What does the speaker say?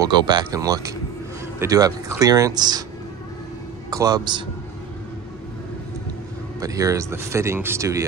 We'll go back and look. They do have clearance clubs, but here is the fitting studio.